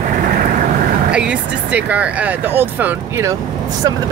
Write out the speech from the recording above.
I used to stick our the old phone, you know, some of the